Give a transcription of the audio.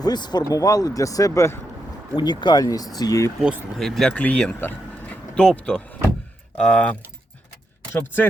Ви сформували для себе унікальність цієї послуги для клієнта. Тобто, щоб цей